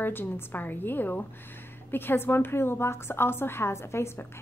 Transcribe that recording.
And inspire you, because One Pretty Little Box also has a Facebook page.